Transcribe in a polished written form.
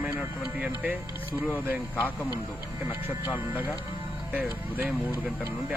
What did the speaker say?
అంటే సూర్యోదయం కాకముందు, అంటే నక్షత్రాలు ఉండగా, అంటే ఉదయం 3 గంటల నుండి.